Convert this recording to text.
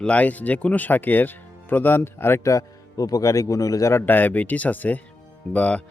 লাই যে কোনো শাকের প্রধান আরেকটা উপকারী গুণ হলো যারা ডায়াবেটিস আছে বা